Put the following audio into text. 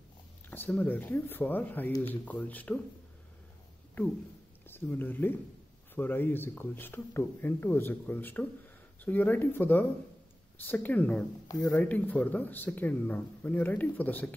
Similarly for I is equals to 2. Similarly for I is equals to 2, n2 is equals to, so you're writing for the second node. You're writing for the second node. When you're writing for the second